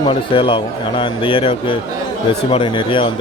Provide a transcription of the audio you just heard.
மாடு சேல் ஆகும். ஏன்னா இந்த ஏரியாவுக்கு ஜெர்சி மாடு நிறையா வந்து.